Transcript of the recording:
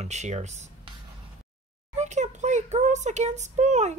Cheers. We can play girls against boys.